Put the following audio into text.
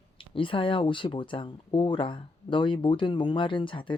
이사야 55장. 오라 너희 모든 목마른 자들.